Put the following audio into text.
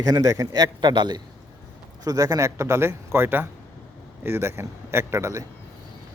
এখানে দেখেন একটা ডালে, শুধু দেখেন একটা ডালে কয়টা, এই যে দেখেন একটা ডালে।